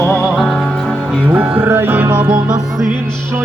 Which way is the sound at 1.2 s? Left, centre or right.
Right.